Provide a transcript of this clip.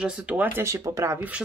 Że sytuacja się poprawi.